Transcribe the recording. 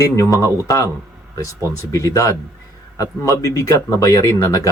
Yung mga utang, responsibilidad, at mabibigat na bayarin na.